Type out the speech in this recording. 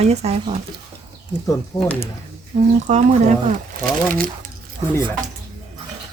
อยู่ไสพ่อ ที่ต้นโพนี่แหละ ขอมือได้พ่อ ขอว่ามื้อนี่แหละ